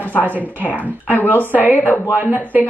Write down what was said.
Emphasizing the tan. I will say that one thing